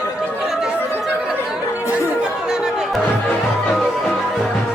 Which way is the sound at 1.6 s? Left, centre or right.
Left.